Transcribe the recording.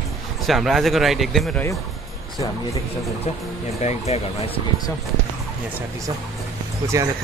So हाम्रो आजको ride एकदमै रह्यो। सो हामी यहाँ देख्न सक्नुहुन्छ, यहाँ ब्यागहरूमा आइसकेको छौँ। यहाँ साथी छ, ऊ चाहिँ आज।